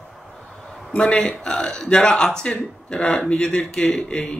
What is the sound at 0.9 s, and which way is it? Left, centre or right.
Speech, left.